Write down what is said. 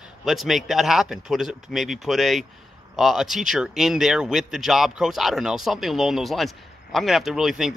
Let's make that happen. Maybe put a teacher in there with the job coach. I don't know, something along those lines. I'm going to have to really think.